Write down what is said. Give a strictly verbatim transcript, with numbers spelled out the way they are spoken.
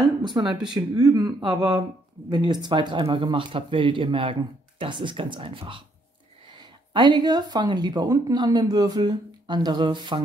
Muss man ein bisschen üben, aber wenn ihr es zwei, dreimal gemacht habt, werdet ihr merken, das ist ganz einfach. Einige fangen lieber unten an mit dem Würfel, andere fangen